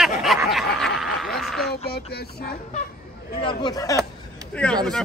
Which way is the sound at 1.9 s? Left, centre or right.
Left.